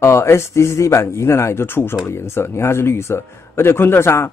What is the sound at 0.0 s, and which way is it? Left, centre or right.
Speech, left.